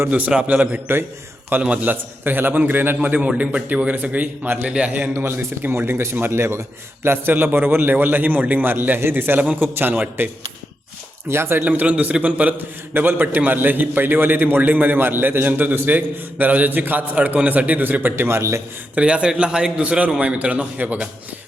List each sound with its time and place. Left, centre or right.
0.1 s a man's voice: right
1.8 s a man's voice: right
5.1 s a man's voice: right
11.3 s a man's voice: right
11.6 s a man's voice: right
18.3 s speech: right
18.9 s a man's voice: centre